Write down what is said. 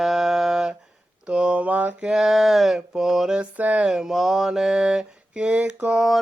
তোমাকে পড়েছে মনে কি করে।